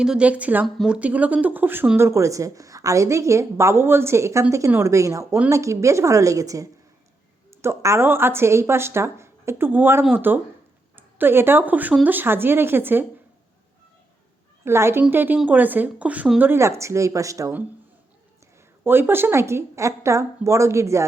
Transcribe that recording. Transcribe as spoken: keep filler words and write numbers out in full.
কিন্তু দেখছিলাম মূর্তিগুলো কিন্তু খুব সুন্দর করেছে। আর এদিকে বাবু বলছে এখান থেকে নড়বেই না, ওর নাকি বেশ ভালো লেগেছে। তো আরও আছে এই পাশটা একটু গুহার মতো, তো এটাও খুব সুন্দর সাজিয়ে রেখেছে, লাইটিং টাইটিং করেছে, খুব সুন্দরই লাগছিল এই পাশটাও। ওই পাশে নাকি একটা বড় গির্জা।